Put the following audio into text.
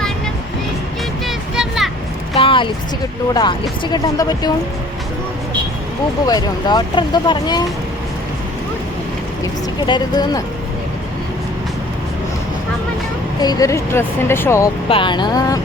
ആ lipstick ഇട്ടൂടാ. Lipstick ഇട്ടാ എന്താ പറ്റും? ബൂബു വരും. ഡോക്ടർ എന്തോ പറഞ്ഞേ? ലിപ്സ്റ്റിക് ഇടരുത് എന്ന്. ഇതൊരു ഡ്രസ്സിന്റെ ഷോപ്പാണ്.